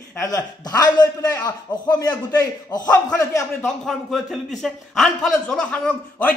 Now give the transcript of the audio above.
ধাৰ লৈ পেলাই অসমীয়া গোটেই অসমখনকে আপুনি ধ্বংসৰ মুখলৈ ঠেলি দিছে। আনফালে জনসাধাৰণক।